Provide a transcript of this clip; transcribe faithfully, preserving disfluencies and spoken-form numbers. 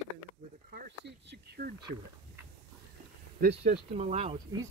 Even with a car seat secured to it. This system allows easy